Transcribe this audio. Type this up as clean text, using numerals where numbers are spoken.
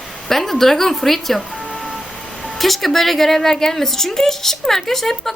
Bende Dragon Fruit yok. Keşke böyle görevler gelmese. Çünkü hiç çıkmıyor arkadaşlar. Hep bak.